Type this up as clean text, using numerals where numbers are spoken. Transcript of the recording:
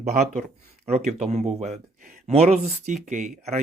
Багато років тому був виведений. Морозостійкий.